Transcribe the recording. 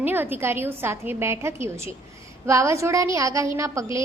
અન્ય અધિકારીઓ સાથે બેઠક યોજી. વાવાઝોડાની આગાહીના પગલે.